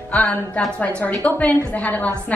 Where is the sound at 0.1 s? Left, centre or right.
Centre.